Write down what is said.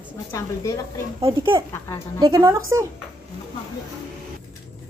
Sambel dewek ring. Eh dike. Dike nonok sih.